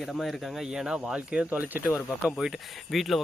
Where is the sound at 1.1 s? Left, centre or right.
Right.